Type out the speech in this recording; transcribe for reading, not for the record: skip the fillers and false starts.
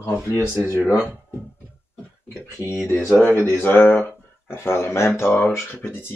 Remplir ces yeux-là, qui a pris des heures et des heures à faire la même tâche répétitive.